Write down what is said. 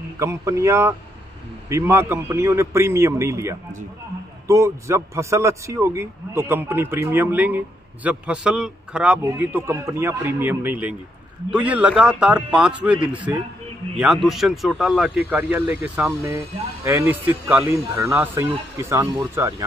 कंपनियां, बीमा कंपनियों ने प्रीमियम नहीं लिया जी। तो जब फसल अच्छी होगी तो कंपनी प्रीमियम लेंगी, जब फसल खराब होगी तो कंपनियां प्रीमियम नहीं लेंगी। तो ये लगातार पांचवें दिन से यहाँ दुष्यंत चौटाला के कार्यालय के सामने अनिश्चितकालीन धरना संयुक्त किसान मोर्चा हरियाणा।